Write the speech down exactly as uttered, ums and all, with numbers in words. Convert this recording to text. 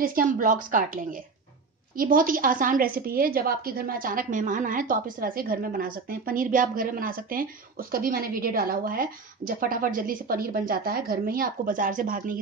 इसके हम ब्लॉक्स काट लेंगे। ये बहुत ही आसान रेसिपी है। जब आपके घर में अचानक मेहमान आए तो आप इस तरह से घर में बना सकते हैं। पनीर भी आप घर में बना सकते हैं, उसका भी मैंने वीडियो डाला हुआ है। जब फटाफट जल्दी से पनीर बन जाता है घर में ही, आपको बाजार से भागने की।